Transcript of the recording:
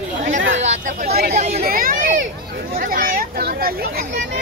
अरे कोई बात नहीं।